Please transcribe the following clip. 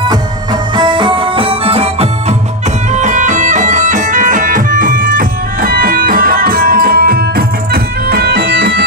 (no speech)